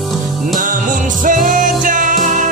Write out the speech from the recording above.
Namun sejak.